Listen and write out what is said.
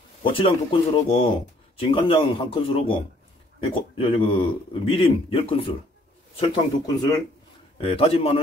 고추장 2큰술하고 진간장 1큰술하고 미림 10큰술, 설탕 2큰술, 다진 마늘.